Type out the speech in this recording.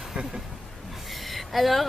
Alors,